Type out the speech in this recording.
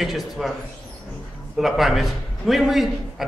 Отечества была память. Ну и мы.